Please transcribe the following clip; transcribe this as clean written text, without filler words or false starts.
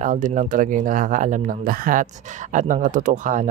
Alden lang talaga yung nakakaalam ng lahat at ng katotohanan.